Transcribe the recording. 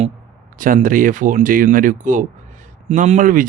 ചന്ദ്രയെ phone ചെയ്യുന്ന രുക്കു, നമ്മൾ.